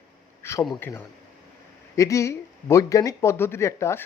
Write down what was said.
সম্মুখীন হন। এটি বৈজ্ঞানিক পদ্ধতির একটা।